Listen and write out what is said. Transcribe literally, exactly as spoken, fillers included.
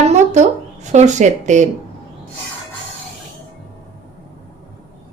মতো সর্ষের তেল।